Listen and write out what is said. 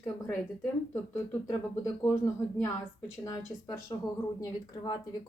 Апгрейдити. Тобто тут треба буде кожного дня, починаючи з 1 грудня, відкривати віконечко.